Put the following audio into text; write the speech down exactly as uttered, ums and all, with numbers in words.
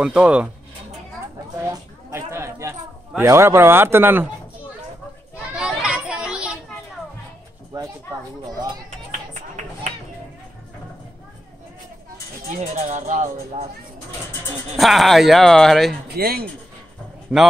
Con todo. Ahí está ya. Ahí está, ya. Y ahora para bajarte, nano. Está duro abajo. Aquí se hubiera agarrado del lazo. Ah, ya va a bajar ahí. Bien. No.